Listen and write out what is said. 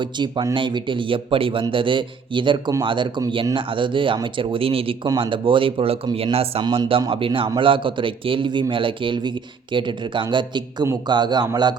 கொச்சி பண்ணை வீட்டில் எப்படி வந்தது? இதற்கும் அதற்கும் என்ன, அதாவது அமைச்சர் உதயநிதிக்கும் அந்த போதைப் பொருளுக்கும் என்ன சம்பந்தம் அப்படின்னு அமலாக்கத்துறை கேள்வி மேலே கேள்வி கேட்டுட்டு இருக்காங்க. திக்கு முக்காக அமலாக்க.